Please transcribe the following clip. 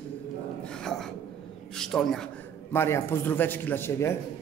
Ha, sztolnia. Maria, pozdróweczki dla ciebie.